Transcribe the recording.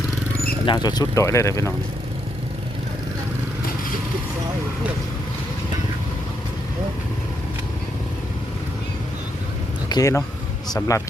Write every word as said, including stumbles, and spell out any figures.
ย่างจนสุดดอยเลยเด้อพี่น้อง โอเคเนาะสำหรับ